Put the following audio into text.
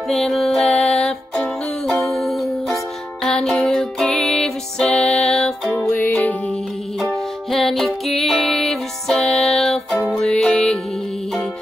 Left to lose, and you give yourself away, and you give yourself away.